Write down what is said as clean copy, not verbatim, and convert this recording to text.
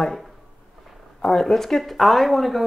All right, let's get, I want to go